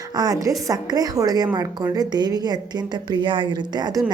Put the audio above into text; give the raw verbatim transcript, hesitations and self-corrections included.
ಆದರೆ ಸಕ್ಕರೆ ಹೋಳಿಗೆ ಮಾಡಿಕೊಂಡ್ರೆ ದೇವಿಗೆ ಅತ್ಯಂತ ಪ್ರಿಯ ಆಗಿರುತ್ತೆ ಅದು.